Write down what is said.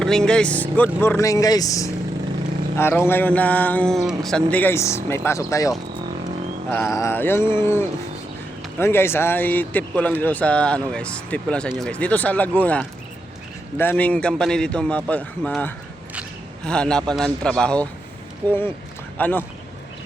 Morning guys, good morning guys. Araw ngayon ng Sunday guys, may pasok tayo. Yun guys, ay tip ko lang dito sa ano guys, tip ko lang sa inyo guys. Dito sa Laguna, daming company dito mahanapan ng trabaho. Kung ano,